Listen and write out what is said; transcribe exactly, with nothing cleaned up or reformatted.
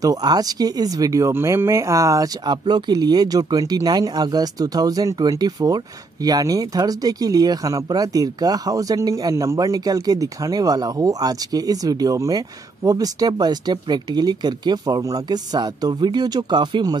तो आज के इस वीडियो में मैं आज आप लोग के लिए जो उनतीस अगस्त दो हज़ार चौबीस यानी थर्सडे के लिए खानापारा तीर का house ending and number निकाल के दिखाने वाला हूँ आज के इस वीडियो में, वो भी step by step practically करके फॉर्मूला के साथ। तो वीडियो जो काफ़ी।